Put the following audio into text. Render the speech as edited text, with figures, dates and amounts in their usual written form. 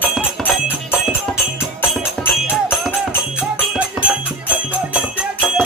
மதுரையிலே குடி வருகோ.